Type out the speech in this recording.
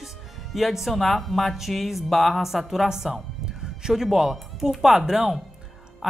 E adicionar matiz barra saturação. Show de bola. Por padrão,